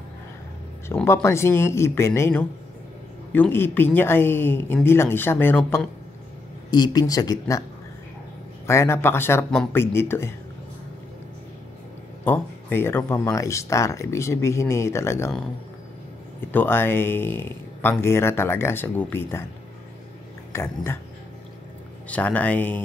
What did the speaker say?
So kung papansin niyo yung ipin eh, no? Yung ipin niya ay hindi lang isa, mayroon pang ipin sa gitna. Kaya napakasarap mampade nito eh. Oh, mayroon pang mga star. Ibig sabihin eh, talagang ito ay panggera talaga sa gupitan. Ganda. Sana ay